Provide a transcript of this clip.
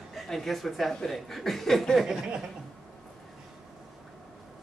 And guess what's happening?